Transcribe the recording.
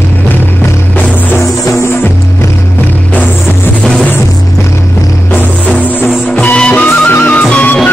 (no speech)